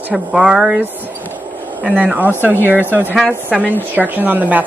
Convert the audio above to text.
To bars, and then also here, so it has some instructions on the back.